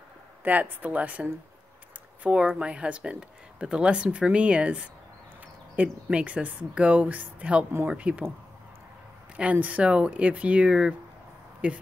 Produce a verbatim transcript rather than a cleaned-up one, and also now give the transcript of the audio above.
That's the lesson for my husband. But the lesson for me is it makes us go help more people. And so if you're if